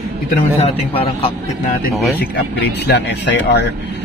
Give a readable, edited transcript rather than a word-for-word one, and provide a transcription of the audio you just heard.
Dito naman sa ating parang cockpit natin, basic upgrades lang, SIR.